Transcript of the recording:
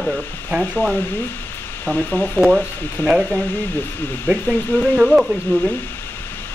Potential energy coming from a force and kinetic energy, just either big things moving or little things moving.